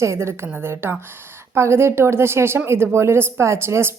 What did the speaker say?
ചെയ്തെടുക്കുന്നത് കേട്ടോ. പകുതി ഇട്ട് കൊടുത്ത ശേഷം ഇതുപോലൊരു സ്പാച്ചില.